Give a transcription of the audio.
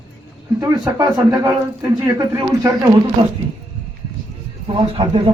आणि त्यावेळी सकाळ संध्याकाळ त्यांची एकत्र येऊन चर्चा होतच असते. तो आज खाद्याचा.